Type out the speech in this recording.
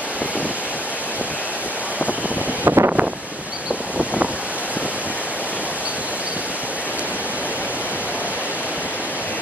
(no speech)